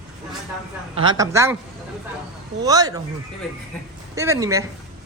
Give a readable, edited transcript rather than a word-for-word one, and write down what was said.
อาหารตามสั่ง อาหารตามสั่ง โอ้ยน้อง นี่เป็น นี่เป็นนี่ไหม